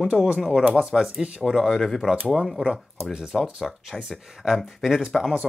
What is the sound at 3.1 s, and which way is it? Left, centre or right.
Speech, centre.